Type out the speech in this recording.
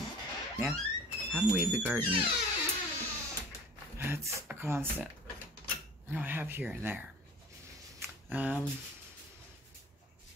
Yeah, haven't weeded the garden either. That's a constant. No, I have here and there.